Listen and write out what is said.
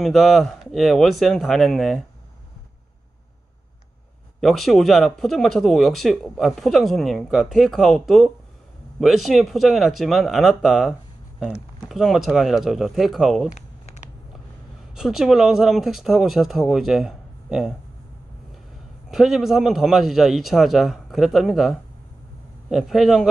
입니다. 예, 월세는 다 냈네. 역시 오지 않아. 포장마차도 역시, 포장 손님. 그러니까 테이크아웃도 뭐 열심히 포장해 놨지만 안 왔다. 예, 포장마차가 아니라 저 테이크아웃. 술집을 나온 사람은 택시 타고 지하철 타고 이제, 예. 편의점에서 한 번 더 마시자, 2차 하자 그랬답니다. 예, 편의점.